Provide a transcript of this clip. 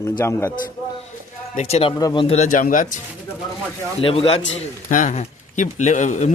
জাম গাছ দেখছেন আপনারা বন্ধুরা, জাম গাছ, লেবু গাছ। হ্যাঁ হ্যাঁ, কি?